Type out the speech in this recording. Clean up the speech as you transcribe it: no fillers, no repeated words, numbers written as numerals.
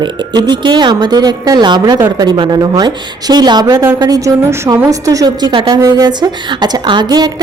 এদিকে আমাদের একটা লাবড়া তরকারি বানানো হয়, সেই লাবড়া তরকারির জন্য সমস্ত সবজি কাটা হয়ে গেছে। আচ্ছা, আগে একটা